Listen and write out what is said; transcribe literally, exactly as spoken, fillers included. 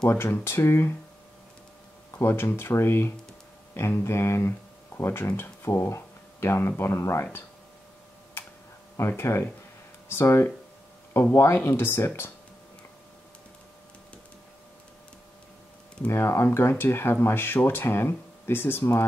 Quadrant two, quadrant three, and then quadrant four down the bottom right. Okay, so a y-intercept. Now I'm going to have my shorthand. This is my